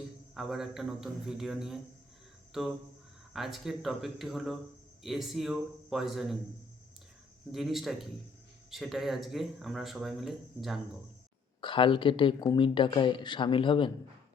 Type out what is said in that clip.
আবার একটা নতুন ভিডিও নিয়ে। তো আজকের টপিকটি হলো এসইও পয়জনিং জিনিসটা কি, সেটাই আজকে আমরা সবাই মিলে জানব। খাল কেটে কুমির ডাকায় সামিল হবেন?